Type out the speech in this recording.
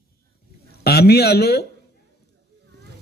आम्ही आलो.